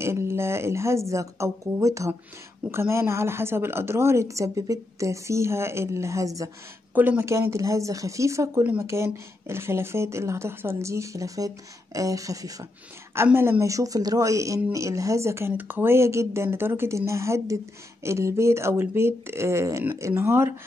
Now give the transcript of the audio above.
الهزة أو قوتها، وكمان على حسب الأضرار اللي تسببت فيها الهزة. كل ما كانت الهزة خفيفة كل ما كان الخلافات اللي هتحصل دي خلافات خفيفة. أما لما يشوف الرائي إن الهزة كانت قوية جدا لدرجة إنها هدت البيت أو البيت انهار.